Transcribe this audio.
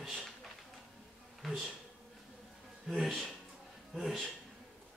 よし。よし。よし。よし。